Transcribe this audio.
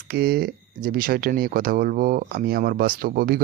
আজকে যে বিষয়টা নিয়ে কথা বলবো, আমি আমার বাস্তব অভিজ্ঞতা।